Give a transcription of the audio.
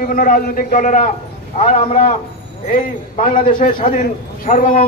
বিভিন্ন রাজনৈতিক দলেরা। আর আমরা এই বাংলাদেশের স্বাধীন সার্বভৌম।